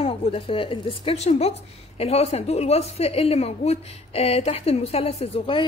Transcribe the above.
موجودة في ال description box اللي هو صندوق الوصف اللي موجود تحت المثلث الصغير.